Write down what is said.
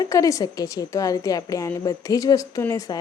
કરી શકીએ છીએ. તો આ રીતે આપણે આને બધી જ વસ્તુને સારી